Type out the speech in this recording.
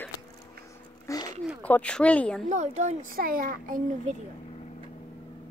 No. Quadrillion. No, don't say that in the video.